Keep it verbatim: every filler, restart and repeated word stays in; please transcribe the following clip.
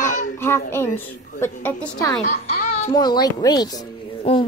Half inch, but at this time, it's more lightweight.